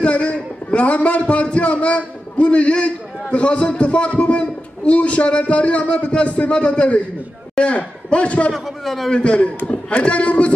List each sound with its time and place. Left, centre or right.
0.0 s a man's voice: left
8.5 s a man's voice: centre
9.1 s a man's voice: left